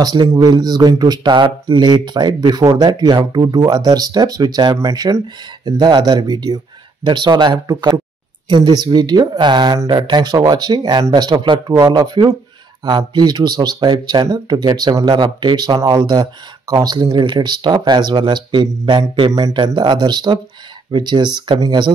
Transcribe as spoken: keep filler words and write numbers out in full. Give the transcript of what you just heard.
Counseling will is going to start late, right? Before that, you have to do other steps which I have mentioned in the other video. That's all I have to cover in this video, and uh, thanks for watching and best of luck to all of you. Uh, please do subscribe channel to get similar updates on all the counseling related stuff as well as pay, bank payment and the other stuff which is coming as a